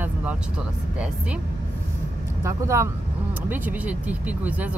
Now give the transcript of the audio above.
Ne znam da li će to da se desi. Tako da, biće tih Pinkovih zvezda.